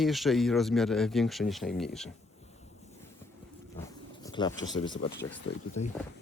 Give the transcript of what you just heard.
Mniejsze i rozmiar większy niż najmniejszy. O, klapcio sobie zobaczcie, jak stoi tutaj.